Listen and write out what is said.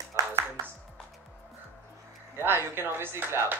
Since yeah, you can obviously clap.